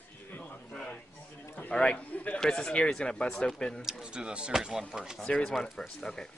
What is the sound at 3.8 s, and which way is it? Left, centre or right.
Speech, centre.